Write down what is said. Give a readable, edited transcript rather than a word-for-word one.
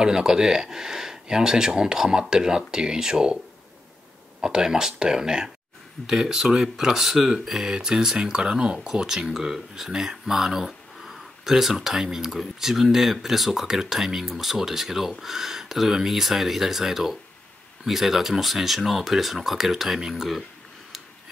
ある中で、矢野選手本当ハマってるなっていう印象を与えましたよね。で、それプラス、前線からのコーチングですね。まあプレスのタイミング、自分でプレスをかけるタイミングもそうですけど、例えば右サイド、左サイド、右サイド秋元選手のプレスのかけるタイミング、